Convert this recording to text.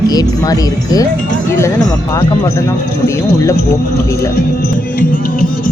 Gate மாதிரி இருக்குது. இதில் தான் நம்ம பார்க்க மட்டும்தான் முடியும், உள்ளே போக முடியல.